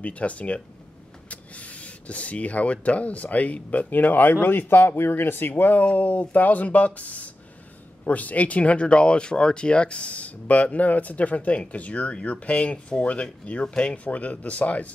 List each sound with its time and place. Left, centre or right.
0.0 s speech: left
5.6 s speech: left